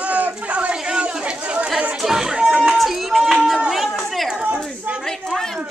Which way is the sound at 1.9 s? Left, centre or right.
Centre.